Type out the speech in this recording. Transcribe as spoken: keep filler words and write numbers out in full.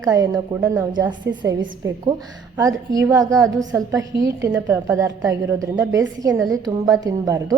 ಕಾಯನ್ನು ಕೂಡ ನಾವು ಜಾಸ್ತಿ ಸೇವಿಸಬೇಕು. ಅದು ಇವಾಗ ಅದು ಸ್ವಲ್ಪ ಹೀಟಿನ ಪದಾರ್ಥ ಆಗಿರೋದ್ರಿಂದ ಬೇಸಿಗೆಯಲ್ಲಿ ತುಂಬ ತಿನ್ನಬಾರ್ದು.